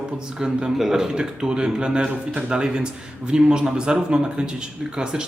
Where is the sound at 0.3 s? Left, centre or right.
Centre.